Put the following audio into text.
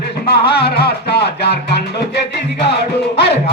Maharashtra, Jharkhand, Chhattisgarh.